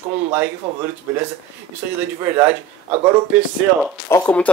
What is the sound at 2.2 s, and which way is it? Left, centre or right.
Speech, right.